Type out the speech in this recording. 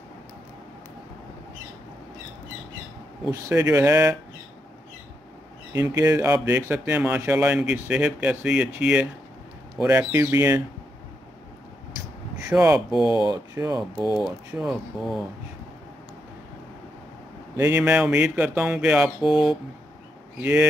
उससे जो है इनके आप देख सकते हैं माशाल्लाह इनकी सेहत कैसी अच्छी है और एक्टिव भी हैं। शाबाश शाबाश शाबाश। नहीं जी, मैं उम्मीद करता हूँ कि आपको ये।